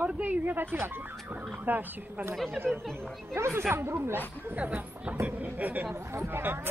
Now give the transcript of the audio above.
Mordy i zjadacie laczek. Da się chyba na Czemu słyszałam drumle?